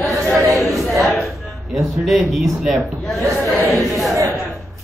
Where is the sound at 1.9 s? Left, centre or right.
Centre.